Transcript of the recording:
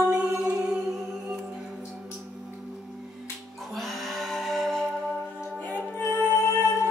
Quiet.